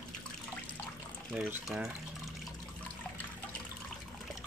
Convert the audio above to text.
There's the